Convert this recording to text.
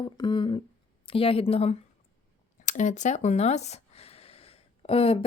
ягідного. Це у нас.